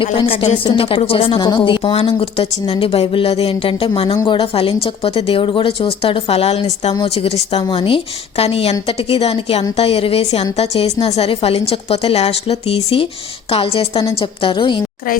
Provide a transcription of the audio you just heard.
అలా కట్ చేస్తున్నప్పుడు కూడా నాకు ఒక ఉపమానం గుర్తొచ్చిందండి బైబిల్లో. అది ఏంటంటే, మనం కూడా ఫలించకపోతే దేవుడు కూడా చూస్తాడు, ఫలాలను ఇస్తాము, చిగురిస్తాము అని. కానీ ఎంతటికీ దానికి అంతా ఎరువేసి అంతా చేసినా సరే ఫలించకపోతే లాస్ట్లో తీసి కాల్ చేస్తానని చెప్తారు.